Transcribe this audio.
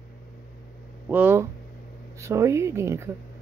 Well, so are you, Denica.